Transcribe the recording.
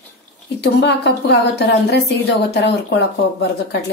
ಇದು ತುಂಬಾ ಕಪ್ಪಗಾಗೋ ತರ ಅಂದ್ರೆ ಸೀದೋಗೋ ತರ ಹುರ್ಕೊಳಕ್ ಹೋಗ್ಬಾರ್ದು ಕಡಲೆ.